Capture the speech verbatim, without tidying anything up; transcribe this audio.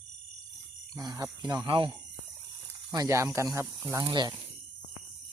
มาครับพี่น้องเฮา มายามกันครับหลังแหลก